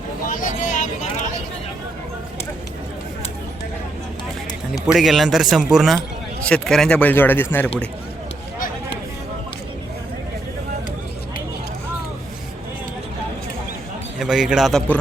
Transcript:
आणि पुढे गेल्यानंतर संपूर्ण शेतकऱ्यांच्या बैलजोड्या दिसणार आहे पुढे. हे बघ, इकडं आता पूर्ण.